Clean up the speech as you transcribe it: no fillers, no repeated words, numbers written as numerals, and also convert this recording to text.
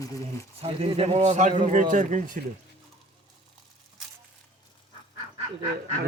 3.5 KG, 4 KG ছিল।